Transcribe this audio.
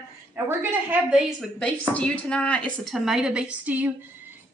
Now we're going to have these with beef stew tonight. It's a tomato beef stew.